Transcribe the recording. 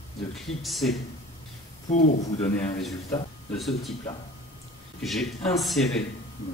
De clipser pour vous donner un résultat de ce type-là. J'ai inséré mon